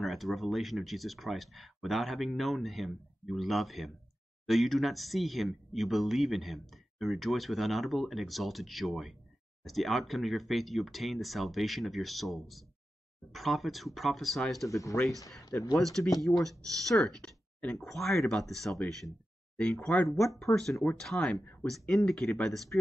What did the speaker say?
At the revelation of Jesus Christ, without having known him, you love him. Though you do not see him, you believe in him, and rejoice with unutterable and exalted joy. As the outcome of your faith, you obtain the salvation of your souls. The prophets who prophesied of the grace that was to be yours searched and inquired about this salvation. They inquired what person or time was indicated by the Spirit.